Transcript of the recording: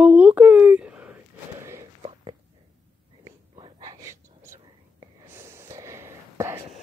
Okay. Fuck. I mean, what I should stop swearing. Guys, I'm